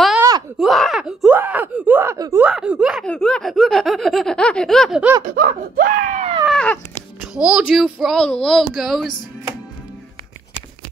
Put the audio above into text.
Told you for all the logos.